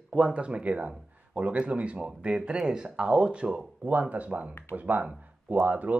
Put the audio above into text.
¿cuántas me quedan? O lo que es lo mismo, de 3 a 8, ¿cuántas van? Pues van 4,